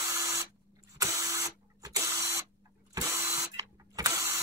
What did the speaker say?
(no speech)